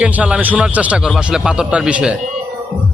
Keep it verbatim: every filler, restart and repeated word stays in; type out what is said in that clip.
ইনশাল্লাহ আমি শোনার চেষ্টা করবো আসলে পাথরটার বিষয়ে।